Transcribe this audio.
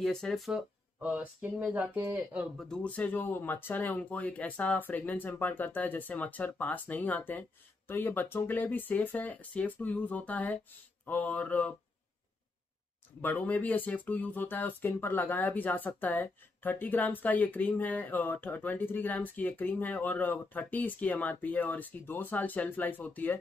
ये सिर्फ स्किन में जाके दूर से जो मच्छर हैं उनको एक ऐसा फ्रेगनेंस इम्पार्ट करता है जिससे मच्छर पास नहीं आते हैं। तो ये बच्चों के लिए भी सेफ है, safe to use होता है और बड़ों में भी ये safe to use होता है और स्किन पर लगाया भी जा सकता है। 30 ग्राम्स का ये क्रीम है, 23 ग्राम्स की ये क्रीम है और 30 इसकी MRP है और इसकी 2 साल शेल्फ लाइफ होती है।